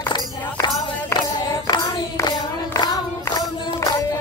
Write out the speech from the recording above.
पानी लेवण जाऊं तो।